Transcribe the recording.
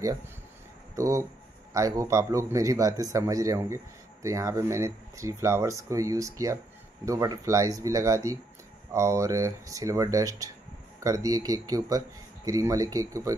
गया। तो I hope आप लोग मेरी बातें समझ रहे होंगे। तो यहाँ पे मैंने 3 फ्लावर्स को यूज़ किया, 2 बटरफ्लाइज भी लगा दी और सिल्वर डस्ट कर दिए केक के ऊपर, क्रीम वाले केक के ऊपर।